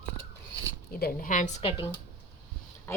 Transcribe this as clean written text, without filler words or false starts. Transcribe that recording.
ఇదండి hands cutting.